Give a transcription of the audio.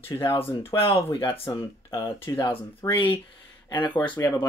2012, we got some 2003, and of course we have a bunch.